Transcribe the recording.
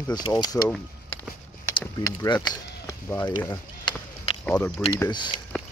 That's also been bred by other breeders.